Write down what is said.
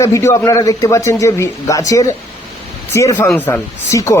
Video আপনারা দেখতে পাচ্ছেন যে গাছের চের ফাংশন, শিকড়।